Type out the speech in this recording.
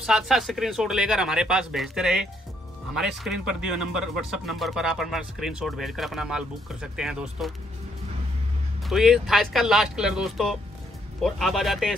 साथ साथ स्क्रीनशॉट लेकर हमारे पास भेजते रहे। हमारे स्क्रीन पर दिए number, WhatsApp number पर आप अपना स्क्रीनशॉट भेजकर अपना माल बुक कर सकते हैं दोस्तों। तो ये था इसका लास्ट कलर दोस्तों। और अब आ जाते हैं।